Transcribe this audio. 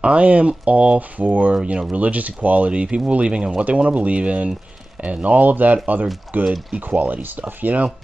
I am all for, you know, religious equality, people believing in what they want to believe in, and all of that other good equality stuff, you know?